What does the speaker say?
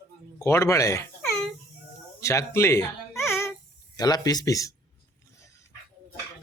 ಕೋಡ್ಬಳೆ, ಚಕ್ಲಿ ಎಲ್ಲ piece piece.